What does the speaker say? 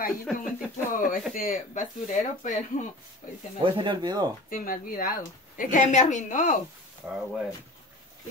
Allí como un tipo basurero, pero hoy se le olvidó. Se me ha olvidado. Es que me arruinó. Ah, bueno.